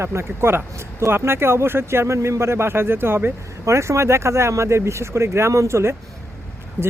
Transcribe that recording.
আপনাকে করা। তো আপনাকে অবশ্যই চেয়ারম্যান মেম্বারের বাসায় যেতে হবে। অনেক সময় দেখা যায় আমাদের বিশেষ করে গ্রাম অঞ্চলে যে